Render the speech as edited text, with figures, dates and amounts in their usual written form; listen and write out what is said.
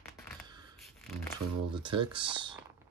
In between all the text.